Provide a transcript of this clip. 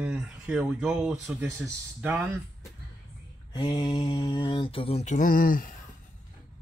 Here we go. So this is done. And.